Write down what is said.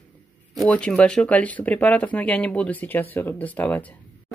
Очень большое количество препаратов, но я не буду сейчас все тут доставать.